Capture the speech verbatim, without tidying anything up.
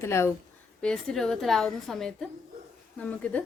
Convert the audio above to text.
ത്തിലാവും. Paste രൂപത്തിലാവുന്ന സമയത്ത് നമുക്കിത്.